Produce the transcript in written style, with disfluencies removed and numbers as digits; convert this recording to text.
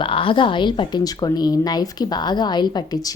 బాగా ఆయిల్ పట్టించుకొని నైఫ్కి బాగా ఆయిల్ పట్టించి.